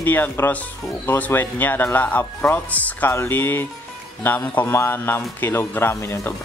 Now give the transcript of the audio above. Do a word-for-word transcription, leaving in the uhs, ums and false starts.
Dia gross gross weight-nya adalah approx kali enam koma enam kilogram ini untuk.